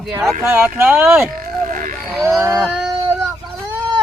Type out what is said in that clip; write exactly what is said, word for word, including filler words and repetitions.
હાથ લાય, હાથ લાય.